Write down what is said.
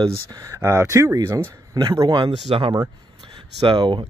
Two reasons. Number one, this is a Hummer, so